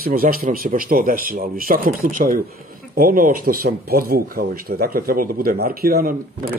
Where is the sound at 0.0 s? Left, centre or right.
Right.